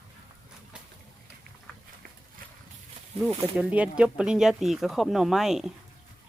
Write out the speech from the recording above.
ลูกก็จนเรียนจบปริญญาตรีก็ครอบหน่อไม้